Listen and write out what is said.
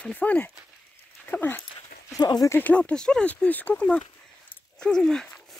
Von vorne. Guck mal, dass man auch wirklich glaubt, dass du das bist. Guck mal. Guck mal.